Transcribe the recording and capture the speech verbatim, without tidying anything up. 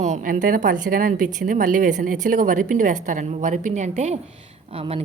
ఎంతైనా పలచగానే అనిపించింది, మళ్ళీ వేసాను. యాక్చువల్గా వరిపిండి వేస్తారనమాట. వరిపిండి అంటే మనకి.